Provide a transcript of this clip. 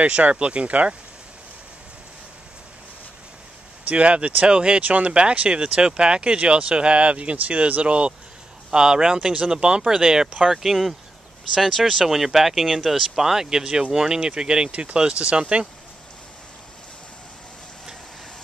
Very sharp looking car. Do have the tow hitch on the back, so you have the tow package. You also have, you can see those little round things on the bumper. They are parking sensors, so when you're backing into a spot, it gives you a warning if you're getting too close to something.